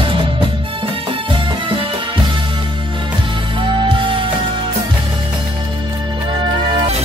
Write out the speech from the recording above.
(no speech)